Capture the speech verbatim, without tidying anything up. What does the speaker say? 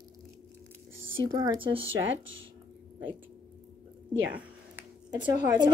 Super hard to stretch. Like, yeah. It's so hard to.